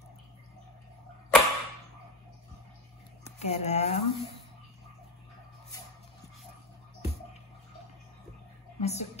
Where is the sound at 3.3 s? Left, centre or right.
Centre.